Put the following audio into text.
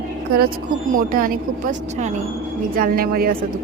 खरंच खूप मोठं आणि खूपच छान आहे. मी जालन्यामध्ये असं दुकान.